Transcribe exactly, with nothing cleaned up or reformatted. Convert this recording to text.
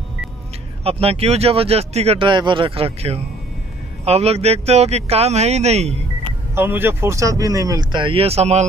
अपना क्यों ज़बरदस्ती का ड्राइवर रख रखे हो? आप लोग देखते हो कि काम है ही नहीं और मुझे फुर्सत भी नहीं मिलता है ये संभाल।